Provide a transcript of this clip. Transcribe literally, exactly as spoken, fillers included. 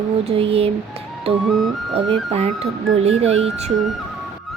જોઈએ. તો હું હવે પાઠ બોલી રહી છું.